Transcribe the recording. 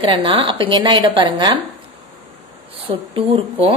எடுக்கிறேன்னா அப்ப இங்க என்ன ஆயிடும் பாருங்க. ஸோ 2 இருக்கும்.